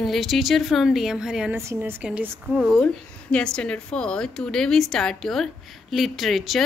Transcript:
English teacher from DM Hariana Senior Secondary School, yes, Standard 4. Today we start your literature.